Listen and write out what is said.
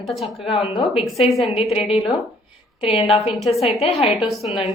ఎంత చక్కగా ఉందో. బిగ్ సైజ్ అండి. 3Dలో 3.5 ఇంచెస్ అయితే హైట్ వస్తుందండి.